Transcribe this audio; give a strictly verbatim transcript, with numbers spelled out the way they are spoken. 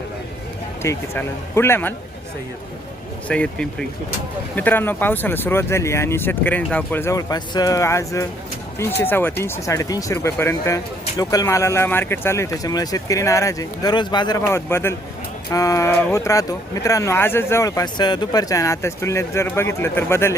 ठीक आहे, चालेल. कुठला आहे माल? सय्यद. सय्यद पिंपरी. मित्रांनो, पावसाला सुरुवात झाली आणि शेतकऱ्यांची धावपळ. जवळपास अं, आज तीनशे, सव्वा तीनशे, साडेतीनशे रुपयेपर्यंत लोकल मालाला मार्केट चालू आहे. त्याच्यामुळे शेतकरी नाराज आहे. दररोज बाजारभावात बदल अं, होत राहतो. मित्रांनो, आजच जवळपास अं, दुपारच्या आणि आताच तुलनेत जर बघितलं तर बदल आहे.